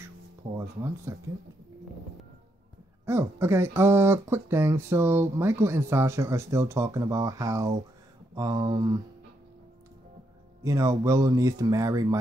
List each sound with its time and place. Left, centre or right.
0.0 s a sound: centre
3.1 s speech: centre
10.6 s speech: centre